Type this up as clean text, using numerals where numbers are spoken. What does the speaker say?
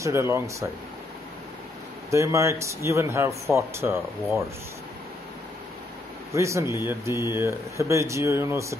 Alongside. They might even have fought wars. Recently, at the Hebei Geo University.